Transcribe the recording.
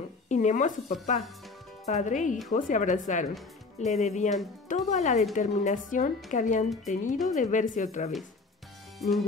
Y Nemo a su papá. Padre e hijo se abrazaron. Le debían todo a la determinación que habían tenido de verse otra vez.